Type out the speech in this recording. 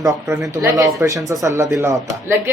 डॉक्टरांनी तुम्हाला लगेच. ऑपरेशनचा सल्ला दिला होता. लगेच.